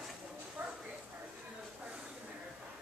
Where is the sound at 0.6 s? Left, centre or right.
Right.